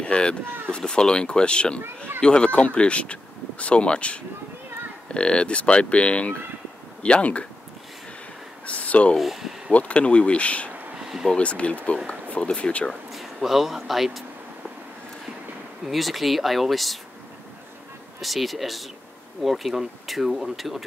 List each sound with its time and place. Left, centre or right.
0.0 s speech: left
8.6 s speech: left
9.2 s speech: centre
9.7 s speech: left
11.0 s a sound: centre
11.3 s speech: left
13.1 s speech: centre
15.8 s speech: centre
18.2 s speech: centre